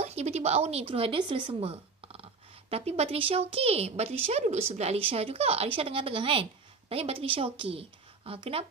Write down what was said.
Tiba-tiba Auni terus ada selesema. Tapi Batrisha okey. Batrisha duduk sebelah Alisha juga. Alisha tengah-tengah kan. Tapi Batrisha okey. Kenapa?